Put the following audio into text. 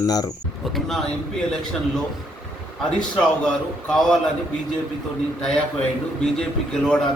అన్నారు. మొన్న ఎంపీ ఎలక్షన్లో హరీష్ రావు గారు కావాలని బీజేపీతో టైఅప్ అయ్యిండు. బీజేపీ గెలవడానికి.